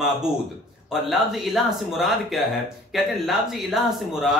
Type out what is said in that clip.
माबूद। और लफ्ज़ इलाह से मुराद क्या है? कहते हैं लफ्ज़ इलाह से मुराद।